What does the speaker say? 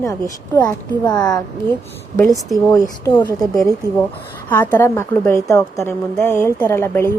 ನಾವು ಎಷ್ಟು ಆ್ಯಕ್ಟಿವ್ ಆಗಿ ಬೆಳೆಸ್ತೀವೋ, ಎಷ್ಟು ಅವ್ರ ಜೊತೆ ಬೆರಿತೀವೋ, ಆ ಥರ ಮಕ್ಕಳು ಬೆಳೀತಾ ಹೋಗ್ತಾರೆ ಮುಂದೆ. ಹೇಳ್ತಾರಲ್ಲ, ಬೆಳೆಯುವ.